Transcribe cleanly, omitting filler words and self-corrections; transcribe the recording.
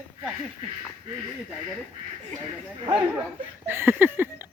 এই জায়গা রে।